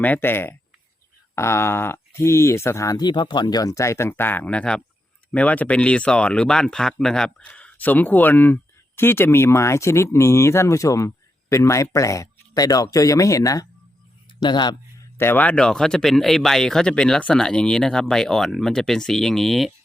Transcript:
แม้แต่ ที่สถานที่พักผ่อนหย่อนใจต่างๆนะครับ ไม่ว่าจะเป็นรีสอร์ทหรือบ้านพักนะครับ สมควรที่จะมีไม้ชนิดนี้ท่านผู้ชมเป็นไม้แปลก แต่ดอกโจยังไม่เห็น นะครับ แต่ว่าดอกเขาจะเป็นไอ้ใบเขาจะเป็นลักษณะอย่างนี้นะครับ ใบอ่อนมันจะเป็นสีอย่างนี้